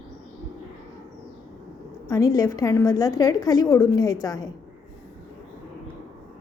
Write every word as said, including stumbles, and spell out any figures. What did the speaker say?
आणि left हँडमधला thread खाली ओढून घ्यायचा आहे.